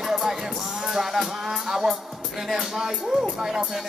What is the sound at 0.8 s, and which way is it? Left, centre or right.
Music, centre.